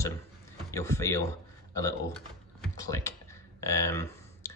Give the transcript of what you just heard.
You'll feel a little click.